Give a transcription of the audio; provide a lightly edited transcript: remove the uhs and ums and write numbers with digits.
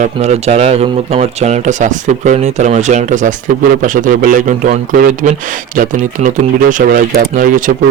আপনারা যারা এখন মতো আমার চ্যানেলটা সাবস্ক্রাইব করেনি, তারা আমার চ্যানেলটা সাবস্ক্রাইব করে পাশে থেকে বেল আইকনটা অন করে দিবেন, যাতে নিত্য নতুন ভিডিও সবার আগে আপনার কাছে।